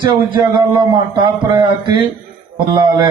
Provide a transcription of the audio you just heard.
ఉద్యోగాల్లో మా top priority వెళ్ళాలి.